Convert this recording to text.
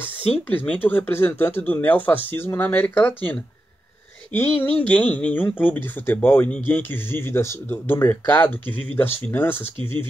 Simplesmente o representante do neofascismo na América Latina. E ninguém, nenhum clube de futebol, e ninguém que vive do mercado, que vive das finanças, que vive